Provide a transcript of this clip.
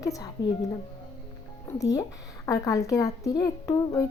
চাপিয়ে দিলাম। দিয়ে আর কালকে রাত্রিরে একটু ওই।